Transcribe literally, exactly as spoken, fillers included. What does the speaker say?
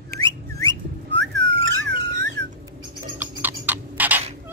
(no speech)